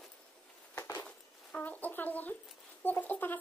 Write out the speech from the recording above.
और एक साड़ी ये है, ये कुछ इस तरह।